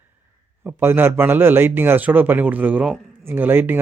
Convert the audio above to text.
16 பேனலில் லைட்னிங் அரெஸ்டோட பண்ணி கொடுத்துருக்குறோம். இங்கே லைட்னிங்.